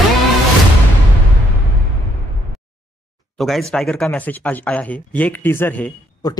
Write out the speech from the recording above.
तो guys tiger का message आज आया है, ये एक टीजर है और।